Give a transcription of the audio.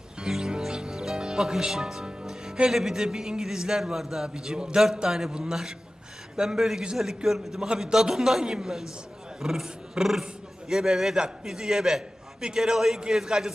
Bakın şimdi. Hele bir de bir İngilizler vardı abicim. Dört tane bunlar. Ben böyle güzellik görmedim abi. Dadundan yenmez. Yeme Vedat, bizi yeme. Bir kere o İngiliz karısı.